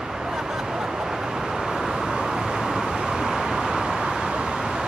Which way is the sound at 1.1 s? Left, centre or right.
Centre.